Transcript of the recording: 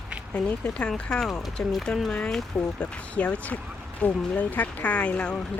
อันนี้คือทางเข้าจะมีต้นไม้ปลูกแบบเขียวชอุ่มเลยทักทายเรา